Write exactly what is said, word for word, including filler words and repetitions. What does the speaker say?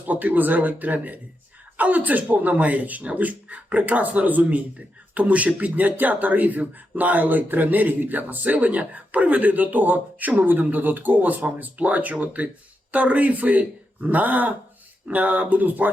Сплатили за електроенергію. Але це ж повна маячня, ви ж прекрасно розумієте, тому що підняття тарифів на електроенергію для населення приведе до того, що ми будемо додатково з вами сплачувати тарифи на будемо сплачувати.